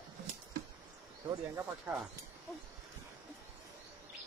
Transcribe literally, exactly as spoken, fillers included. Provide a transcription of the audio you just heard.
Victoria, venga para acá.